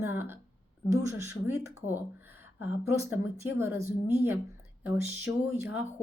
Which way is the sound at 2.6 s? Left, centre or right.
Centre.